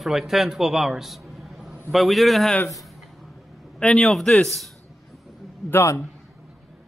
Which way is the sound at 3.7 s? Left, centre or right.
Centre.